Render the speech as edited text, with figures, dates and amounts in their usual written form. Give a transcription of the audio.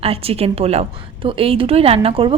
আর chicken pulao. তো এই দুটোই রান্না করব।